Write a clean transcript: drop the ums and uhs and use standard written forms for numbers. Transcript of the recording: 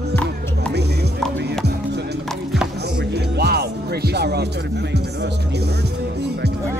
No, me, yeah. So then the funny thing is, Albert, Wow, great shot, Rob. He started playing with us, and he learned from us back in the day.